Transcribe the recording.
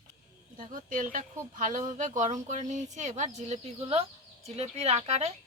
দেখো তেলটা খুব ভালোভাবে গরম করে নিয়েছি। এবার জিলেপিগুলো জিলেপির আকারে।